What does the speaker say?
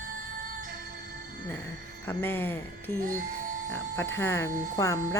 นะพระแม่ที่ ประทานความ